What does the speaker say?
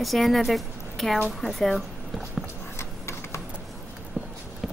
I see another cow. I fell.